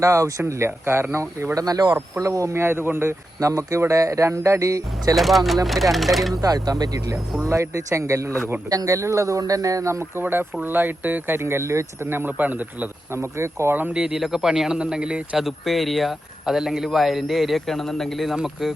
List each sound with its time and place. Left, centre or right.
0.0 s speech: right
1.5 s speech: right
2.1 s speech: right
3.4 s speech: right
5.1 s speech: centre
6.3 s speech: right
7.4 s speech: right
10.2 s speech: right
13.1 s speech: right
13.9 s a man's voice: centre
15.4 s speech: centre